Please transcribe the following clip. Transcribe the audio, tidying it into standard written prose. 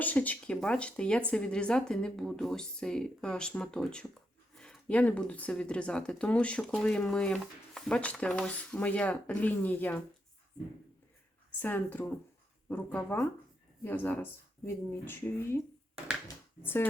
Трошечки, бачите, я це відрізати не буду, ось цей шматочок. Я не буду це відрізати, тому що коли ми, бачите, ось моя лінія центру рукава, я зараз відмічую її. Це